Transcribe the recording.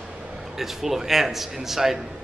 It's full of ants inside.